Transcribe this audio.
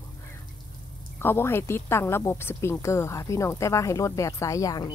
เขาบ่ให้ติดตั้งระบบสปริงเกอร์ค่ะพี่น้อง แต่ว่าให้รดแบบสายยาง